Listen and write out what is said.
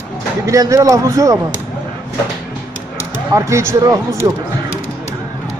Bilenlere lafımız yok ama. Arcade'cilere lafımız yok.